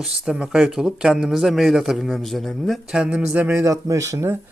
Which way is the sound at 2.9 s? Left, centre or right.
Centre.